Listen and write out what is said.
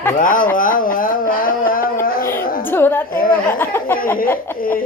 वा वा वा वा वा वा वा. जोरात आहे बाबा. ए, ए, ए.